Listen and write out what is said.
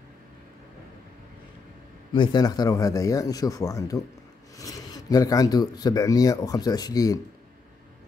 مثلا نختاروا هذايا، نشوفوا عنده، قالك عنده 725.